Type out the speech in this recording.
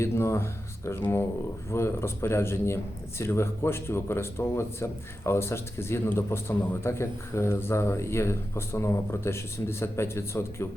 Відповідно, скажімо, в розпорядженні цільових коштів використовуватися, але все ж таки згідно до постанови. Так як є постанова про те, що 75%